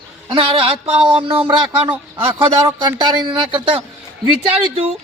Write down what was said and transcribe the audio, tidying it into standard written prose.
અને આરો હાથ પાહો આમ આમ રાખવાનો, આખો દારો કંટાળીને ના કરતા વિચાર્યું તું.